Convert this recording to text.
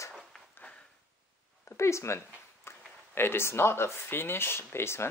The basement. It is not a finished basement.